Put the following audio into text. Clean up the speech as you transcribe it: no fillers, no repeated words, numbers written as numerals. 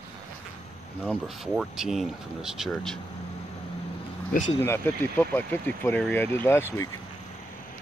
Number 14 from this church. This is in that 50 foot by 50 foot area I did last week.